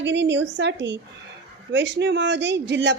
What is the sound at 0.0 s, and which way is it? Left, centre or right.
A woman's voice, right.